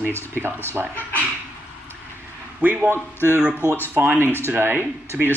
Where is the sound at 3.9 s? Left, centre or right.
Right.